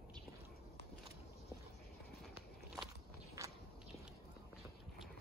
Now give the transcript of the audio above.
(no speech)